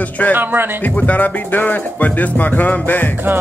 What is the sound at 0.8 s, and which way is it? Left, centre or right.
Speech, left.